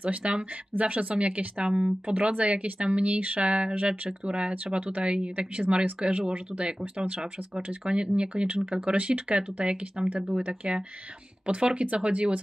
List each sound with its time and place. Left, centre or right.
0.0 s speech: right
2.1 s speech: right
4.3 s speech: right
4.7 s speech: right
8.9 s speech: right
9.3 s speech: right